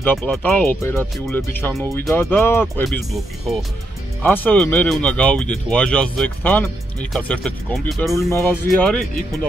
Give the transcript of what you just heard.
ზედაპლატა, ოპერატიულები ჩამოვიდა და კვების ბლოკი, ხო. ასევე მერე უნდა გავიდეთ ვაჟას ძეგლთან, იქაც ერთ-ერთი კომპიუტერული მაღაზია არის, იქ უნდა.